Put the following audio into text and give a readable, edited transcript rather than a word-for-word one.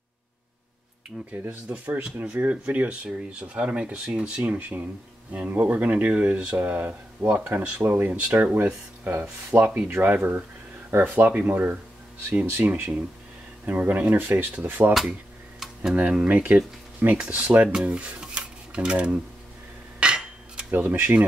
Okay, this is the first in a video series of how to make a CNC machine, and what we're going to do is walk kind of slowly and start with a floppy driver or a floppy motor CNC machine, and we're going to interface to the floppy and then make the sled move and then build a machine.